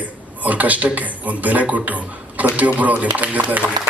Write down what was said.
ಅವ್ರ ಕಷ್ಟಕ್ಕೆ ಒಂದು ಬೆಲೆ ಕೊಟ್ಟು ಪ್ರತಿಯೊಬ್ಬರು ನಿಮ್ಮ ತಂದೆ ತಾಯಿಗಳಿಗೆ.